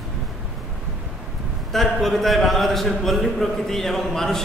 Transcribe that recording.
তার কবিতায় বাংলাদেশের পল্লী প্রকৃতি এবং মানুষের।